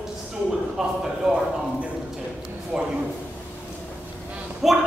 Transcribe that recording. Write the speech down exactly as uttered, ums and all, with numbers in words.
Footstool of the Lord Omnipotent for you. Would